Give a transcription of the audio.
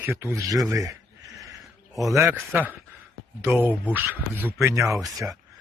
Тут жили. Олекса Довбуш зупинявся.